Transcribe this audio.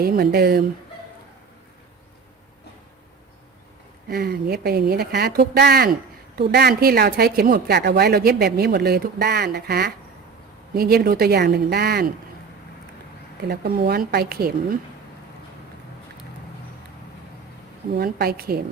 เหมือนเดิม เย็บไปอย่างนี้นะคะ ทุกด้าน ทุกด้านที่เราใช้เข็มหมุดกัดเอาไว้เราเย็บแบบนี้หมดเลยทุกด้านนะคะ นี่เย็บดูตัวอย่างหนึ่งด้าน เดี๋ยวเราก็ม้วนไปเข็ม ม้วนไปเข็ม